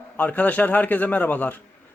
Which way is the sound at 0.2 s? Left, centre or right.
Left.